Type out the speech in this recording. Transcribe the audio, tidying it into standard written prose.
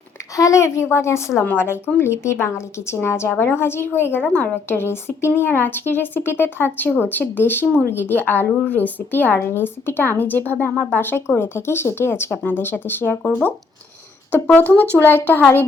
Hello everyone, আসসালামু আলাইকুম। লিপি বাঙালি কিচেনে আজ আবারও হাজির হয়ে গেলাম আরও একটা রেসিপি নিয়ে। আর আজকের রেসিপিতে থাকছে হচ্ছে দেশি মুরগি দিয়ে আলুর রেসিপি। আর রেসিপিটা আমি যেভাবে আমার বাসায় করে থাকি সেটাই আজকে আপনাদের সাথে শেয়ার করব। তো প্রথমে চুলা একটা হাঁড়ি।